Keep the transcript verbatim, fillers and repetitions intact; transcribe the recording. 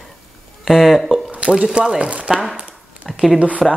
É, eau de toilette, tá? Aquele do frasco.